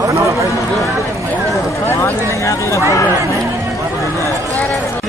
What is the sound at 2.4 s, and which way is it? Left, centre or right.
Speech, left.